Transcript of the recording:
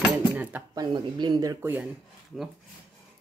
Yan, inatakpan, mag-blender ko yan, no?